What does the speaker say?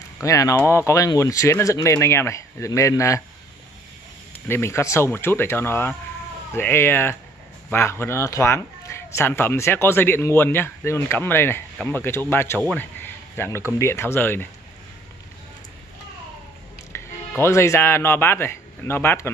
Có nghĩa là nó có cái nguồn xuyến nó dựng lên anh em này, dựng lên nên mình cắt sâu một chút để cho nó dễ vào và nó thoáng. Sản phẩm sẽ có dây điện nguồn nhá, dây nguồn cắm vào đây này, cắm vào cái chỗ ba chấu này, dạng được cầm điện tháo rời này. Có dây ra loa bass này, loa bass của.